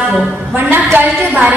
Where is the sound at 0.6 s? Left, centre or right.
Right.